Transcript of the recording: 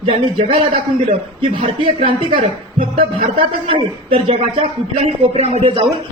ज्यांनी जगाला दाखवून दिलं की भारतीय क्रांतिकारक फक्त भारतातच नाही तर जगाच्या कुठल्याही कोपऱ्यामध्ये जाऊन.